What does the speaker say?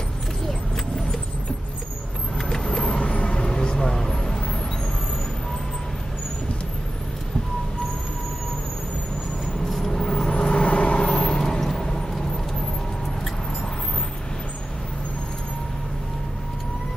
Где? Не знаю.